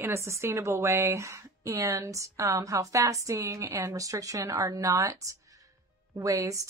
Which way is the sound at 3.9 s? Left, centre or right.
Right.